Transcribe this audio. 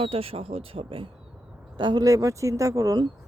সহজ হবে। তাহলে এবার চিন্তা করুন।